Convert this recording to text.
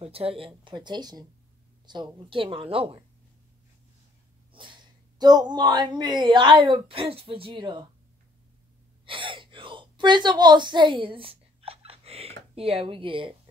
Teleportation. So we came out of nowhere. Don't mind me, I am Prince Vegeta. Prince of all Saiyans. Yeah, we get it.